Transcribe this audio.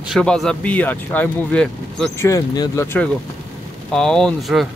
Trzeba zabijać. A ja mówię, зачем, nie? Dlaczego? A on, że